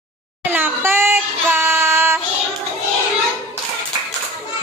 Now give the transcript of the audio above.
Anak TK.